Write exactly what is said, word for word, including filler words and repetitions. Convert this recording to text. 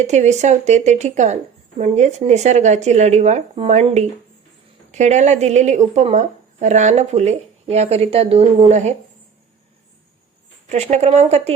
जेथे विसावते ते ठिकाण म्हणजेच निसर्गाची लढीवाळ मांडी. खेड्याला दिलेली उपमा रानफुले, याकरिता दोन गुण आहेत. प्रश्न क्रमांक तीन.